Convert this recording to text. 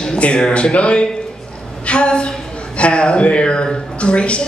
Here. Tonight. Have. Have. Their. Greatest.